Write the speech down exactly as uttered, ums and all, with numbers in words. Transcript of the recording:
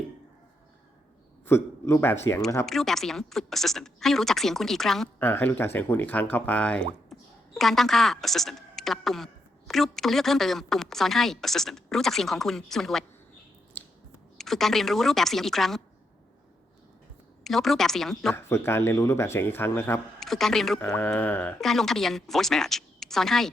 ฝึกรูปแบบเสียงนะครับ รูปแบบเสียง ฝึก Assistant. ให้รู้จักเสียงคุณอีกครั้ง อ่าให้รู้จักเสียงคุณอีกครั้งเข้าไป การตั้งค่า Assistant. กลับปุ่ม รูปตัวเลือกเพิ่มเติม ปุ่ม สอนให้ Assistant. รู้จักเสียงของคุณ ส่วนหัว ฝึกการเรียนรู้รูปแบบเสียงอีกครั้ง ลบรูปแบบเสียง ลบ อ่ะฝึกการเรียนรู้รูปแบบเสียงอีกครั้งนะครับ ฝึกการเรียนรู้ อ่า การลงทะเบียน Voice match. สอนให้